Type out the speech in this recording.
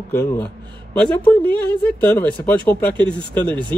Lá. Mas eu por mim é resetando, velho. Você pode comprar aqueles scannerzinhos.